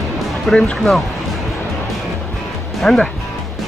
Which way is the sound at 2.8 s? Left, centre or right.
Centre.